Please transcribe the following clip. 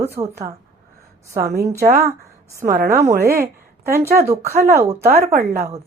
होता. स्वामींच्या स्मरणामुळे त्यांच्या दुःखाला उतार पडला होता.